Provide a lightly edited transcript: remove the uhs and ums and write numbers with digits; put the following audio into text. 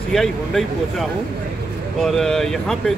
CI Hyundai पहुंचा हूं और यहाँ पे।